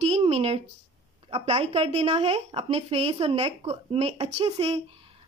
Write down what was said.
Minutes apply कर देना है। अपने फेस और नेक में अच्छे से।